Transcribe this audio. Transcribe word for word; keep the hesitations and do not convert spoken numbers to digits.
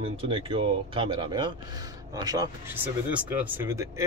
Întunec eu camera mea, așa, și să vedeți că se vede.